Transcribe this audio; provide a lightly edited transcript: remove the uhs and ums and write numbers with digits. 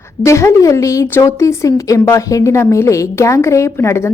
ದೆಹಲಿಯಲ್ಲಿ ಜ್ಯೋತಿ ಸಿಂಗ್ ಎಂಬ ಹೆಣ್ಣಿನ ಮೇಲೆ ಗ್ಯಾಂಗ್ ರೇಪ್ ನಡೆದಂತಹ.